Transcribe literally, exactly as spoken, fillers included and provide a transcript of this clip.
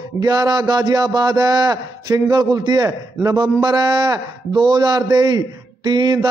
ग्यारह गाजियाबाद है, सिंगल खुलती है, नवंबर है दो हज़ार तेईस, तीन।